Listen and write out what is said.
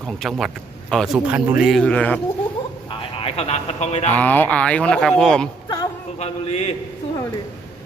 ของจังหวัดสุพรรณบุรีคือเลยครับ อายอายเขานะเขาท่องไม่ได้ เอาอายเขานะครับผม สุพรรณบุรี สุพรรณบุรี